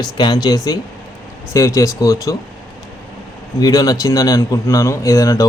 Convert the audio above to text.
Scan చేసి save చేసుకోవచ్చు. Video నచ్చిందని అనుకుంటున్నాను. ఏదైనా డౌట్.